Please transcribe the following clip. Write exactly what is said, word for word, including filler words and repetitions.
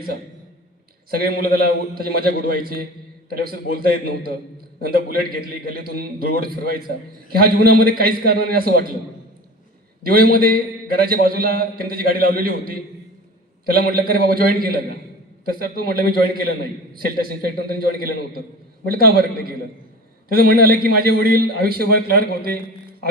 सगळे मुलं त्याला त्याची मजा उडवायची, त्याला व्यवस्थित बोलता येत नव्हतं. नंतर बुलेट घेतली, गल्लीतून धुळवड फिरवायचा की हा जीवनामध्ये काहीच करणार नाही असं वाटलं. दिवाळीमध्ये घराच्या बाजूला त्यांनी त्याची गाडी लावलेली होती. त्याला म्हटलं, का रे बाबा, जॉईन केलं का? तर सर, तो म्हटलं, मी जॉईन केलं नाही. Sale tax inspector त्यांनी जॉईन केलं नव्हतं. म्हटलं, का बरं नाही केलं? त्याचं म्हणणं आलं की माझे वडील आयुष्यभर क्लर्क होते.